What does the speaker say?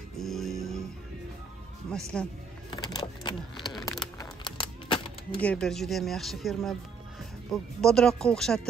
Masalan, Gerber juda ham yaxshi firma. Bu bodroqqa o'xshatib.